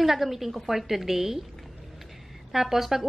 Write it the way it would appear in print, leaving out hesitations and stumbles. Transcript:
Yung gagamitin ko for today. Tapos, pag